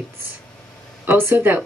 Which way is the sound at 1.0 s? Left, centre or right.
Right.